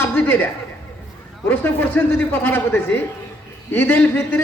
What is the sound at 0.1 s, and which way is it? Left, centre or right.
Chuckle, centre.